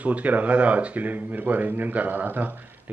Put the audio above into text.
सोच के रखा था आज के लिए, मेरे को अरेंजमेंट कराना था।